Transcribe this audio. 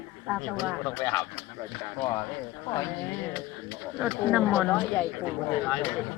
ตาสว่าง ต้องไปอาบ รดน้ำมนต์ ใหญ่ปู่